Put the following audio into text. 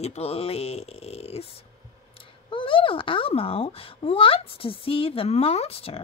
Please. Little Elmo wants to see the monster.